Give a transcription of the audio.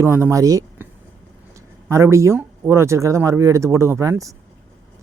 அந்த மாதிரி மறுபடியும் ஊற வச்சுருக்கிறத மறுபடியும் எடுத்து போட்டுக்கோங்க ஃப்ரெண்ட்ஸ்.